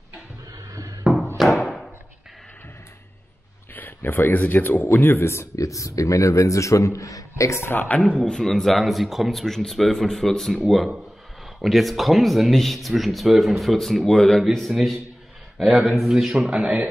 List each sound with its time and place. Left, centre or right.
0.5 s a sound: right
1.6 s a sound: centre
3.7 s speech: left
5.6 s a man's voice: left
7.7 s speech: left
8.0 s a man's voice: centre